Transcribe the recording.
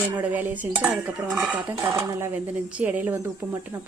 என்னோடய வேலையை செஞ்சு அதுக்கப்புறம் வந்து பார்த்தேன் கதிரை நல்லா வெந்துருந்துச்சு. இடையில வந்து உப்பு மட்டும் நான்.